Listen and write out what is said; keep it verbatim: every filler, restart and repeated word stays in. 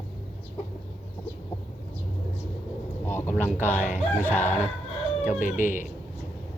ออกกำลังกายเมื่อเช้านะ เจ้าเบเบ้